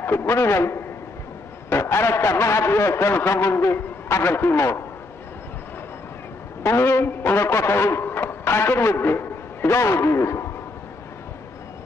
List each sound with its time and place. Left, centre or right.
0.0 s a man's voice: left
6.6 s a man's voice: left